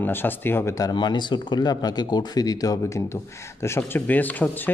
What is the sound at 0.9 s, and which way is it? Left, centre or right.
Speech, left.